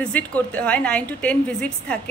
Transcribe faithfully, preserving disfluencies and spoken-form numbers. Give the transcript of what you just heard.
Visit করতে হয়, nine two ten visits থাকে।